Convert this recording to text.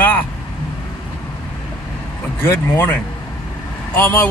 Good morning. On my